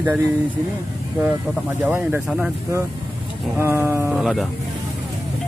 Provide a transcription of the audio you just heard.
Dari sini ke Kota Majawa, yang dari sana ke Lada.